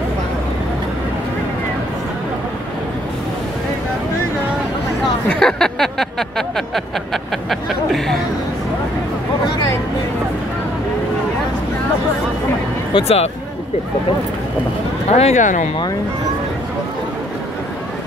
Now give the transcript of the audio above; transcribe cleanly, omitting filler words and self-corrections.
What's up? I ain't got no money.